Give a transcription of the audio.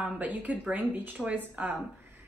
But you could bring beach toys.